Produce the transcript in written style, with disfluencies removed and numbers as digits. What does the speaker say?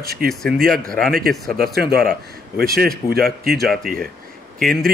की सिंधिया घराने के सदस्यों द्वारा विशेष पूजा की जाती है। केंद्रीय।